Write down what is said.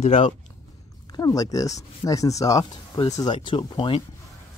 It out kind of like this, nice and soft, but this is like to a point.